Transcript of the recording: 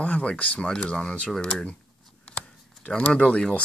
All have like smudges on them. It's really weird. Dude, I'm gonna build evil.